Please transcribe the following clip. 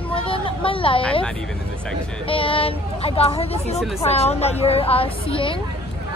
More than my life. I'm not even in the section. And I got her this little crown that you're seeing.